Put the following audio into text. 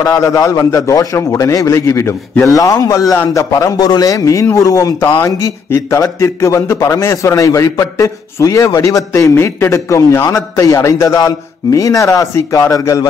படாததால் வந்த தோஷம் உடனே விலகிவிடும். எல்லாம் வல்ல அந்த பரம்பொருளே மீன் உருவம் தாங்கி இத்தலத்திற்கு வந்து பரமேஸ்வரனை வழிபட்டு சுய வடிவத்தை மீட்டெடுக்கும் ஞானத்தை அடைந்ததால் மீன ராசிக்காரர்கள்.